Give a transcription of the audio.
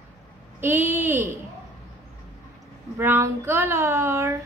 A. Brown color.